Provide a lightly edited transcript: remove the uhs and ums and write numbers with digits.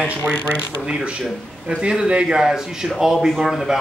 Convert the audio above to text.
What he brings for leadership. And at the end of the day, guys, you should all be learning about